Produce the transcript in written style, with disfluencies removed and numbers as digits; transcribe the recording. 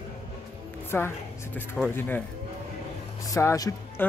Ça, c'est extraordinaire. Ça ajoute un